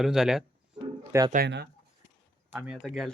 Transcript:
घालून झाल्यात. ते आता आहे ना, आम्ही आता गॅलरी.